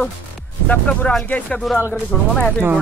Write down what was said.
सबका बुरा हाल किया, इसका बुरा हाल करके छोड़ूंगा मैं, ऐसे नहीं।